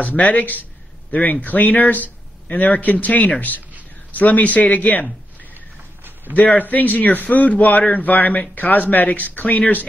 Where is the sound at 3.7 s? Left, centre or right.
Right.